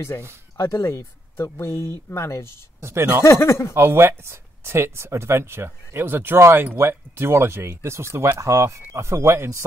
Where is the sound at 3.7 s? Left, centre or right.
Right.